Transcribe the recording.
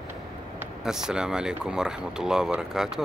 السلام عليكم ورحمة الله وبركاته.